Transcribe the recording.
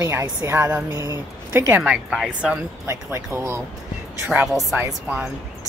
Icy Hot on me. I think I might buy some, like a little travel size one.